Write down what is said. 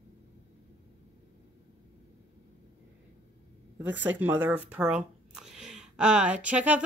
It looks like mother of pearl. Check out the